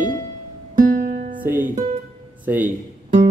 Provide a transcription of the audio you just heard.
C C.